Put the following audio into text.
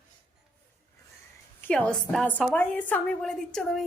কি অবস্থা, সবাই এর সামনে বলে দিচ্ছ তুমি।